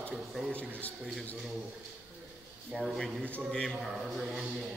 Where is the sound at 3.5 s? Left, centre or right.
Centre.